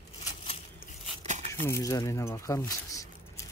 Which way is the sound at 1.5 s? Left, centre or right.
Centre.